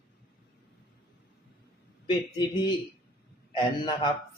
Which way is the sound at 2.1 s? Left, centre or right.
Centre.